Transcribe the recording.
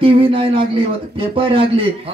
TV9 ಆಗ್ಲಿ, ಇವತ್ತು paper ಆಗ್ಲಿ.